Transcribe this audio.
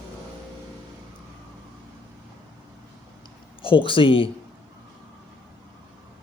64